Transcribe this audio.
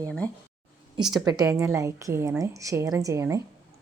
ചെയ്യണേ. ഇഷ്ടപ്പെട്ട് കഴിഞ്ഞാൽ ലൈക്ക് ചെയ്യണേ, ഷെയറും ചെയ്യണേ.